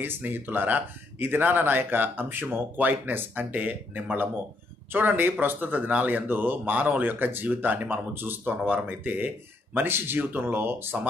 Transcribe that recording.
స్నేహితులారా, ఈ దినాన నా యొక్క అంశము క్వైట్నెస్ అంటే నిమ్మళము. చూడండి, ప్రస్తుత దినాల యందు మానవుల యొక్క జీవితాన్ని మనము చూస్తున్న వారమైతే మనిషి జీవితంలో